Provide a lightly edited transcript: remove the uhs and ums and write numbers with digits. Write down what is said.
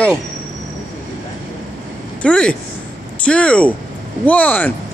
Go. 3, 2, 1.